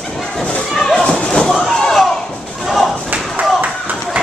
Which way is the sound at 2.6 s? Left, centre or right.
Centre.